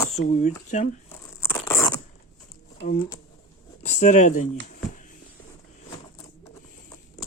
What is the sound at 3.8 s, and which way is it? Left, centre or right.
Speech, left.